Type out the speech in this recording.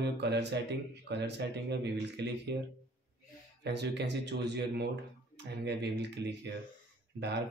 Color setting, we will click here. Friends, you can see choose your mode, and we will click here dark.